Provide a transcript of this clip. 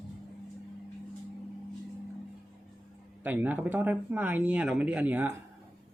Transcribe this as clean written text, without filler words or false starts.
แต่งหน้าก็ไม่ต้องได้มายเนี่ย เราไม่ได้อันเนี้ย